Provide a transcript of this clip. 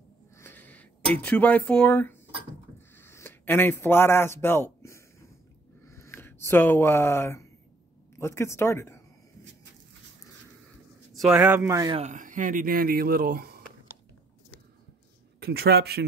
a 2x4, and a flat ass belt. So let's get started. So I have my handy dandy little contraption.